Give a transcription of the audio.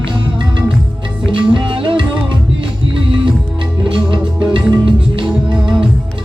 సింహాల నోటికి నిన్ను అప్పగించిన.